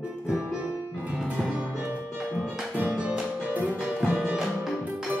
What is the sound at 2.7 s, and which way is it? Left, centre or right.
Music, right.